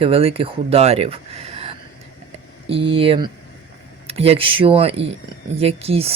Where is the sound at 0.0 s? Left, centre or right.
Right.